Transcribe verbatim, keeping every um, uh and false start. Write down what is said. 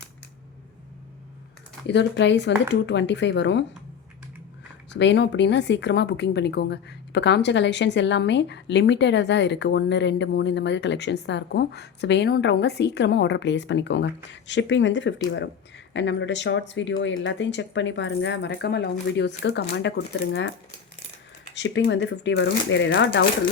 இதோட ப்ரைஸ் வந்து two twenty five வரும். ஸோ வேணும் அப்படின்னா சீக்கிரமாக புக்கிங் பண்ணிக்கோங்க. இப்போ காமிச்ச கலெக்ஷன்ஸ் எல்லாமே லிமிட்டடாக தான் இருக்குது. ஒன்று, ரெண்டு, மூணு இந்த மாதிரி கலெக்ஷன்ஸ் தான் இருக்கும். ஸோ வேணுன்றவங்க சீக்கிரமாக ஆர்டர் ப்ளேஸ் பண்ணிக்கோங்க. ஷிப்பிங் வந்து ஃபிஃப்டி வரும். அண்ட் நம்மளோட ஷார்ட்ஸ் வீடியோ எல்லாத்தையும் செக் பண்ணி பாருங்கள். மறக்காமல் லாங் வீடியோஸ்க்கு கமெண்ட்டை கொடுத்துருங்க. ஷிப்பிங் வந்து ஃபிஃப்டி வரும். வேறு ஏதாவது டவுட் இருந்தால்.